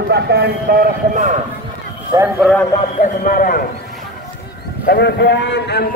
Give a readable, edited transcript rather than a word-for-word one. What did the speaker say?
Kabupaten Persema dan berangkat ke Semarang. Kemudian.